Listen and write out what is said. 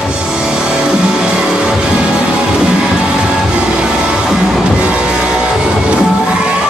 (no speech)